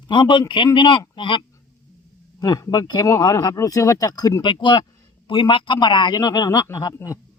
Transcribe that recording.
เอาเบิ้งเข็มพี่น้องนะครับ เบิ้งเข็มของเขานะครับ รู้สึกว่าจะขึ้นไปกว่าปุ๋ยหมักธรรมดาอยู่เนาะพี่น้องเนาะนะครับนี่